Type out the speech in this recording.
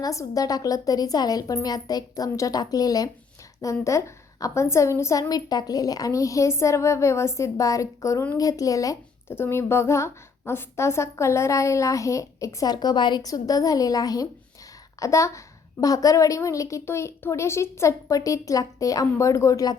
सुद्धा टाकलं तरी चालेल, पण मी आता एक चमचा टाकलेला आहे. नंतर आपण चवीनुसार मीठ टाकलेलं आहे आणि हे सर्व व्यवस्थित बारीक करून घेतलेलं आहे. तर तुम्ही बघा, मस्त असा कलर आलेला आहे, एकसारखं बारीकसुद्धा झालेलं आहे. आता भाकरवडी म्हणली की तो थोडी अशी चटपटीत लागते, आंबट गोड लागते.